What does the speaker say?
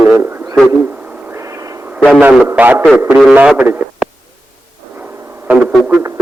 சரி, ஏன்னா அந்த பாட்டை எப்படியெல்லாம் படிக்க, அந்த புக்குக்கு.